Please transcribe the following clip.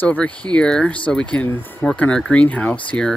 Over here so we can work on our greenhouse here.